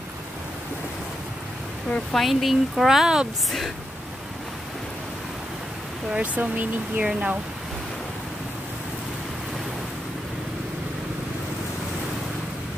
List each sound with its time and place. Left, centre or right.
2.1 s speech: centre
6.1 s speech: right